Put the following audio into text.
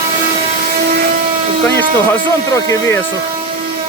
Тут, звісно, газон трохи висох.